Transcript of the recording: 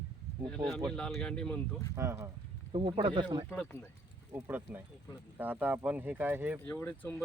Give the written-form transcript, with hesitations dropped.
याला आम्ही लाल गांडी म्हणतो. हां हां. ते उपडतच नाही. हे उपडत नाही. उपडत नाही. उपडत नाही. तर आता आपण हे काय हे एवढे चुंब.